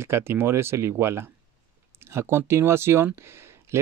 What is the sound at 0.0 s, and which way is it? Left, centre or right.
Speech, right.